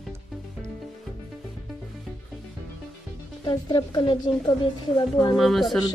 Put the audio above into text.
Ta zdrapka na Dzień Kobiet chyba była O, mamy najgorsza.